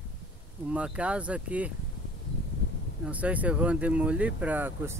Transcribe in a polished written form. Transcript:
Uma casa que não sei se vão demolir para construir.